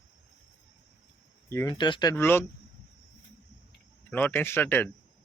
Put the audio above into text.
You interested vlog? Not interested.